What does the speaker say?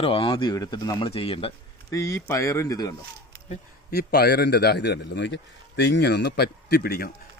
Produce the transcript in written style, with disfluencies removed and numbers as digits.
ആദ്യം എടുത്തിട്ട് നമ്മൾ ചെയ്യേണ്ട ഈ പയറിന്റെ ഇത് കണ്ടോ, ഈ പയറിന്റെ ഇത് കണ്ടല്ലോ, നോക്കി, ഇത് ഇങ്ങനെ ഒന്ന് പറ്റി പിടിക്കണം.